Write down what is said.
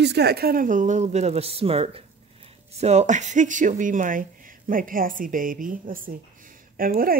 She's got kind of a little bit of a smirk. So I think she'll be my passy baby. Let's see. And what I